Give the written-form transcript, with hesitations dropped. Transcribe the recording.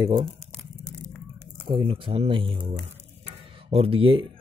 को कोई नुकसान नहीं हुआ। और ये।